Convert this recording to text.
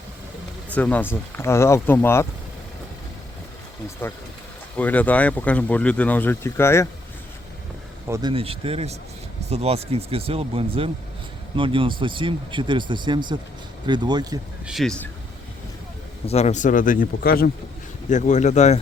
Це в нас автомат. Ось так виглядає, покажемо, бо людина вже втікає. 1,4, 120 кінських сил, бензин, 097 470 3 двойки 6. Зараз всередині покажемо, як виглядає.